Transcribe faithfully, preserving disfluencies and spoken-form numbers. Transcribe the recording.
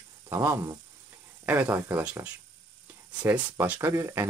Tamam mı? Evet arkadaşlar. Ses başka bir